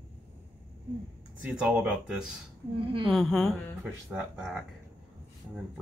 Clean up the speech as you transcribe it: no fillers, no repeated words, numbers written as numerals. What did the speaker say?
See, it's all about this. Mm-hmm. Push that back and then.